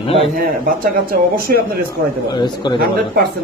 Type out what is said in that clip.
ভাই হ্যাঁ, বাচ্চা কাচ্চা অবশ্যই আপনি রেস করাইতে পারবেন। রেস করাইতে পারবেন। 100%।